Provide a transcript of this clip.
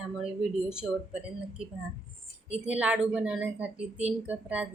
त्यामुळे व्हिडिओ शेवटपर्यंत नक्की पहा. इथे लाडू बनवण्यासाठी 3 कप.